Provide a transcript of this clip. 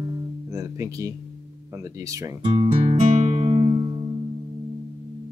And then the pinky on the D string.